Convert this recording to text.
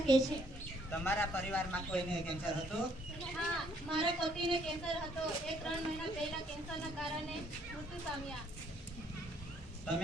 છે. તમારા પરિવારમાં કોઈને કેન્સર હતું? હા, મારા પતિને કેન્સર હતો. એ 3 મહિના પહેલા કેન્સરના કારણે મૃત્યુ પામ્યા. તમે.